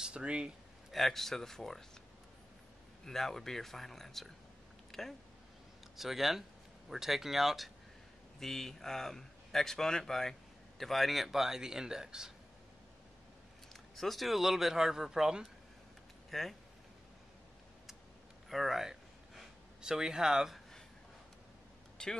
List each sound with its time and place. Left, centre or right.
0.0 s speech: centre
0.9 s speech: centre
3.1 s a man's voice: centre
13.7 s speech: centre
16.3 s speech: centre
18.5 s a sound: centre
21.9 s vehicle: centre